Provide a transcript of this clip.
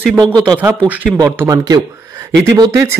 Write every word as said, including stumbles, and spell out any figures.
পশ্চিমবঙ্গ তথা পশ্চিম বর্ধমানকেও। ইতিমধ্যে।